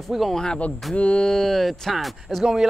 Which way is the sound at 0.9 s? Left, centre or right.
Left.